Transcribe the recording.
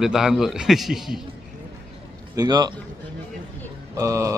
Boleh tahan kot. Tengok.